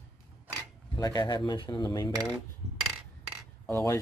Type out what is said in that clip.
Like I had mentioned in the main bearing. Otherwise